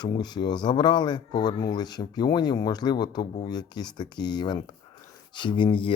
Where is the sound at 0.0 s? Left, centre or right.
Centre.